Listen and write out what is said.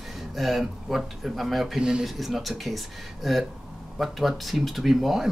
What, in my opinion, is not the case. But what seems to be more